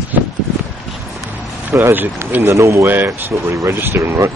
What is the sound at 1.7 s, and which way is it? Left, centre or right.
Speech, right.